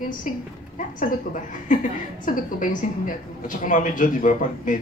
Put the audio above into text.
Sagot ko ba? Sagot ko ba yung sinabi mo? At saka Mami Jo, di ba, pag may